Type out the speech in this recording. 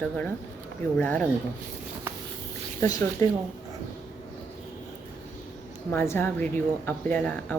गण पिवळा रंग. तर श्रोते हो, माझा व्हिडिओ आपल्याला.